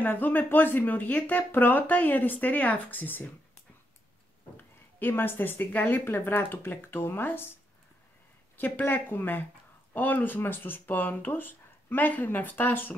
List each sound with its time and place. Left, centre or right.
0.0 s speech: left
4.6 s speech: left
8.5 s speech: left